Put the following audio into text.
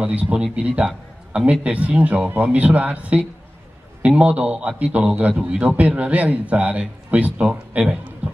Disponibilità a mettersi in gioco, a misurarsi in modo a titolo gratuito per realizzare questo evento.